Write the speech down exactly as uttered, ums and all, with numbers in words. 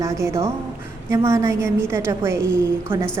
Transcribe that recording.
လာခဲ့သောမြန်မာနိုင်ငံမီးသတ်တပ်ဖွဲ့၏ရှစ်ဆယ့်